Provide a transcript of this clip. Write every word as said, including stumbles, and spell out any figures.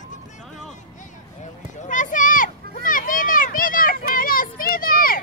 Press him! Come on, be there, be there, Carlos, be there!